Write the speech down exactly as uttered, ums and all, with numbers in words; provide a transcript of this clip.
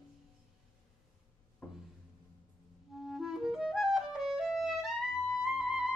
(no speech)